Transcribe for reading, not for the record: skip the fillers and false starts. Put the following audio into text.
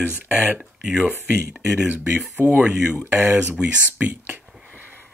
Is at your feet. It is before you as we speak.